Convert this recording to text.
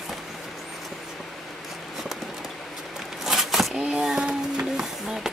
And my